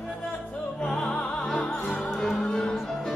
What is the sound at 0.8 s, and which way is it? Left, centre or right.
Music, centre.